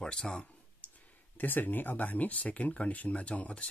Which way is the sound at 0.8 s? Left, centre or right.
Centre.